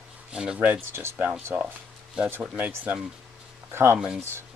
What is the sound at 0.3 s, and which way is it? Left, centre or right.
Speech, centre.